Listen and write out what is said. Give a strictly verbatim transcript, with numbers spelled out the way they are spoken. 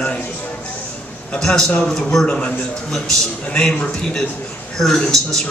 Night. I pass out with a word on my lips, a name repeated, heard incessantly.